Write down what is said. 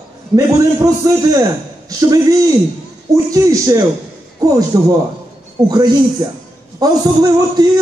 Ми будемо просити, щоб він утішив кожного українця, а особливо ті.